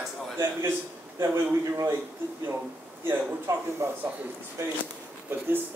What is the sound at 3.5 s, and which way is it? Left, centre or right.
Speech, right.